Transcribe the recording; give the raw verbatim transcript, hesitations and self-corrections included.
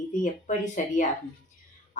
இது எப்படி சரியாகும்?